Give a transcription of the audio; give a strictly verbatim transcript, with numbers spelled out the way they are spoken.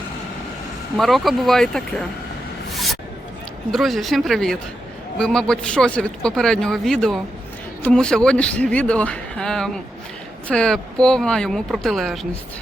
Марокко буває і таке. Друзі, всім привіт! Ви, мабуть, в шоці від попереднього відео, тому сьогоднішнє відео ем, це повна йому протилежність.